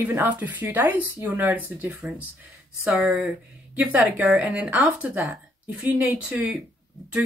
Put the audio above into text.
Even after a few days, you'll notice the difference. So give that a go. And then after that, if you need to do